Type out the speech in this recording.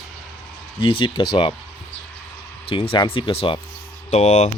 20 กระสอบ ถึง 30 กระสอบต่อ